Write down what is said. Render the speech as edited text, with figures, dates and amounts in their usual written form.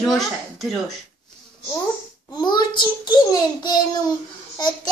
Դրոշ է, դրոշ։ Ու մուրճիկին են տենում։